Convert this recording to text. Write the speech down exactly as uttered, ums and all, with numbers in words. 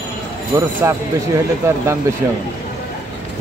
গরুর চাপ বেশি হলে তার দাম বেশি হবে না।